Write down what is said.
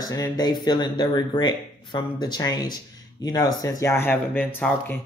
And they feeling the regret from the change, you know, since y'all haven't been talking.